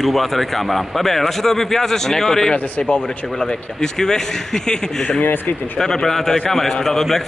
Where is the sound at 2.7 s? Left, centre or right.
Left.